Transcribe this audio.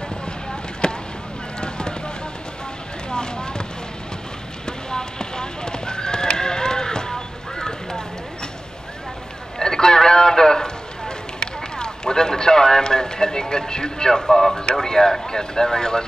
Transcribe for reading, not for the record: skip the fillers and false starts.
And to clear round within the time and heading to the jump off, Zodiac and Mary Elizabeth.